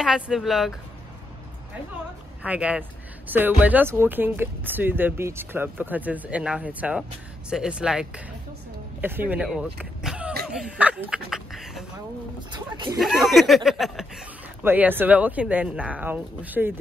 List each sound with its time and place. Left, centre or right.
0.0 s speech: centre
2.4 s speech: centre
12.5 s speech: centre
13.0 s speech: centre